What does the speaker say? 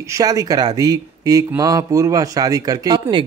शादी करा दी। एक माह पूर्व शादी करके अपने।